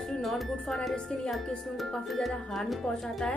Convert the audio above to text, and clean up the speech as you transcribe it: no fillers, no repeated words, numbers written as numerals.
Not good for our skin, ये आपकी skin को काफ़ी ज़्यादा हार्म पहुंचाता है।